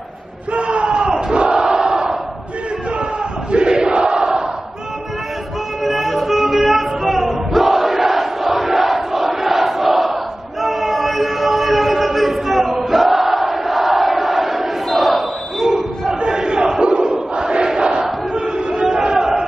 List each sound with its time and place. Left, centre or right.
0.5 s crowd: right
3.5 s crowd: right
5.9 s crowd: centre
10.6 s choir: centre
16.2 s crowd: centre
18.3 s battle cry: right
18.9 s a sound: centre